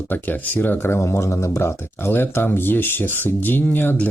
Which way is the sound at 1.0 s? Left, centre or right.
Left.